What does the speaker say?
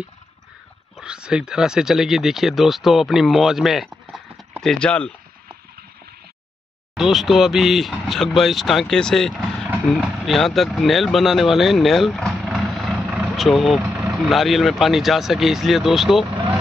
और सही तरह से चलेगी। देखिए दोस्तों अपनी मौज में तेजल। दोस्तों अभी जग भाई इस टांके से यहाँ तक नेल बनाने वाले हैं, नेल जो नारियल में पानी जा सके इसलिए दोस्तों।